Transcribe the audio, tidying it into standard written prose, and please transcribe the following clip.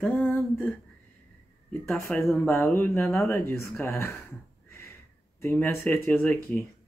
E tá fazendo barulho, não é nada disso, cara. Tenho minha certeza aqui.